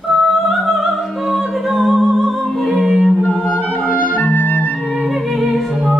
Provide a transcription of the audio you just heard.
Ах, тогда привольно жизнь.